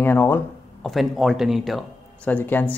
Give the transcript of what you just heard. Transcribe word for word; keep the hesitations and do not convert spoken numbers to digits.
And all of an alternator. So as you can see.